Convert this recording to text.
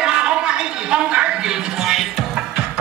风啊，彼是风共叫出来。